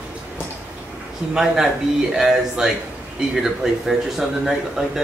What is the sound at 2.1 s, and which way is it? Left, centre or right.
Speech, centre.